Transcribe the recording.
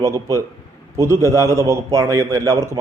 വകുപ്പ് പൊതുഗതാഗത വകുപ്പാണ് എന്ന് എല്ലാവർക്കും.